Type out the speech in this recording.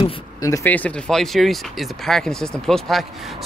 In the facelifted 5 Series is the Parking Assistant Plus pack.